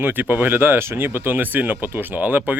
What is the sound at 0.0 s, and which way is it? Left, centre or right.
Speech, right.